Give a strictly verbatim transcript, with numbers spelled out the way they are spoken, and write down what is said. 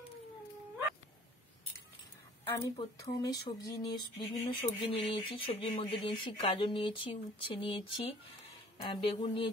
আমি প্রথমে সবজি নিয়ে বিভিন্ন সবজি নিয়ে নিয়েছি। সবজির মধ্যে নিয়েছি গাজর নিয়েছি, উচ্ছে নিয়েছি, বেগুন নিয়েছি।